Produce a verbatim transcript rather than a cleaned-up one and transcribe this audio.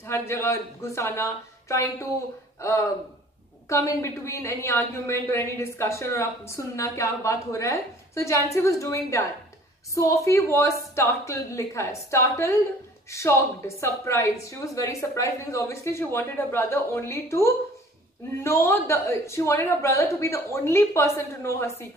हर जगह घुसाना, trying to come in between any argument or any discussion और आप सुनना क्या बात हो रहा है। So Jancy was doing that. Sophie was startled लिखा है, startled, shocked, surprised. She was very surprised because obviously she wanted her brother only to know the, she wanted her brother to be the only person to know her secret.